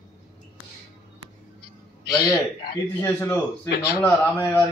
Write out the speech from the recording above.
అలాగే కీర్తిశేషులు శ్రీ నోముల రామయ్య గారి.